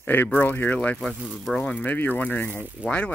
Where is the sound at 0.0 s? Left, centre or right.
Left.